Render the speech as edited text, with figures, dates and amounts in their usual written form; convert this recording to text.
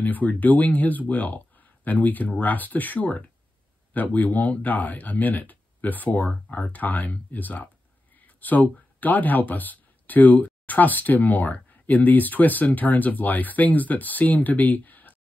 And if we're doing his will, then we can rest assured that we won't die a minute before our time is up. So God help us to trust him more in these twists and turns of life, things that seem to be